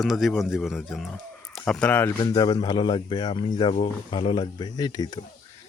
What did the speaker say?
জীবনের জন্য। আপনারা আসবেন, যাবেন, ভালো লাগবে, আমি যাব, ভালো লাগবে, এইটাই তো।